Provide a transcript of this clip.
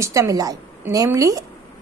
Mushtamilae, namely.